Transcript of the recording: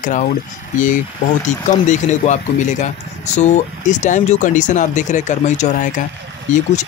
Crowd ये बहुत ही कम देखने को आपको मिलेगा। सो इस टाइम जो कंडीशन आप देख रहे हैं करमई चौराहे का, ये कुछ